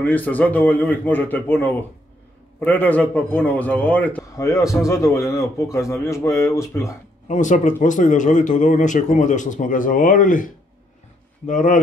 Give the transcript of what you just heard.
Niste zadovoljni, uvijek možete ponovo prerezat pa ponovo zavariti. A ja sam zadovoljan, evo, pokazna vježba je uspjela. Ajmo sad pretpostaviti da želite od ovog našeg komada što smo ga zavarili, da radi.